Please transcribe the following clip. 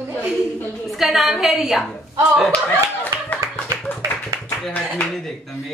इसका नाम है रिया। ये हट, मैं नहीं देखता।